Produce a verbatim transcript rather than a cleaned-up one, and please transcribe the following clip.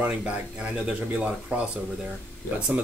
Running back, and I know there's gonna be a lot of crossover there, but some of